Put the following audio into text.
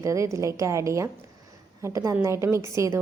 ഇതിലേക്ക് ആഡ് ചെയ്യാം. എന്നിട്ട് നന്നായിട്ട് മിക്സ് ചെയ്ത്.